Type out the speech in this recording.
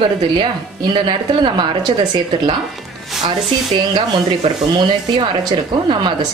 வருது இல்லையா, இந்த நேரத்தில் நம்ம அரைச்சதை சேர்த்துடலாம். அரிசி, தேங்காய், முந்திரி பருப்பு மூணுத்தையும் அரைச்சிருக்கோம். நம்ம அதை.